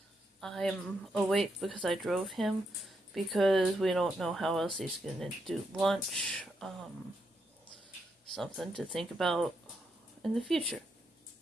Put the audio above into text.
I'm awake because I drove him, because we don't know how else he's going to do lunch. Something to think about in the future.